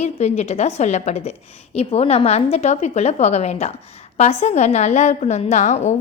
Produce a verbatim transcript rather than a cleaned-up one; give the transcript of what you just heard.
பிரிஞ்சிட்டதா சொல்லப்படுது. இப்போது நம்ம அந்த டாபிக்குள்ளே போக வேண்டாம். பசங்க நல்லா இருக்கணும் தான்.